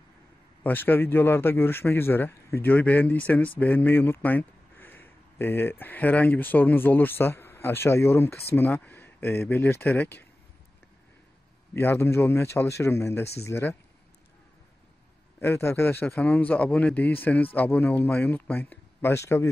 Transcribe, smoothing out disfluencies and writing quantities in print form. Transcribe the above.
Başka videolarda görüşmek üzere. Videoyu beğendiyseniz beğenmeyi unutmayın. Herhangi bir sorunuz olursa aşağı yorum kısmına belirterek yardımcı olmaya çalışırım ben de sizlere. Evet arkadaşlar, kanalımıza abone değilseniz abone olmayı unutmayın. Başka bir